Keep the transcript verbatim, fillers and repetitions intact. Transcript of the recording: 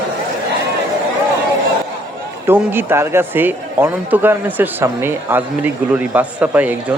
টঙ্গী তারগাছে অনন্ত গার্মেন্টসের সামনে আজমেরি গ্লোরি বাচ্চা পায় একজন।